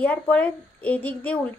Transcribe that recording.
দেওয়ার পরে এদিক দিয়ে উল্টে।